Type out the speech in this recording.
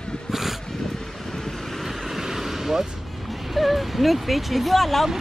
What? Nude beaches. Did you allow me?